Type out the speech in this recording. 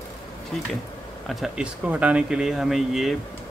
ठीक है। अच्छा, इसको हटाने के लिए हमें ये